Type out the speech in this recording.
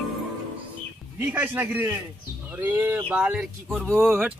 বিড়ি খাইস নাকি রে? আরে বালের কি করবো, হট।